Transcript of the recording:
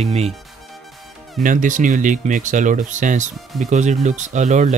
Me. Now this new leak makes a lot of sense because it looks a lot